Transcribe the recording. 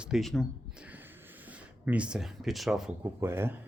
Місце під шафу купе.